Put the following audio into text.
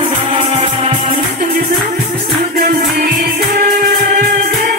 Jisu.